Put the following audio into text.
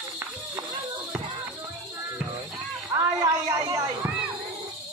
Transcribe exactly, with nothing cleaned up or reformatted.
Ay, ay, ay, ay.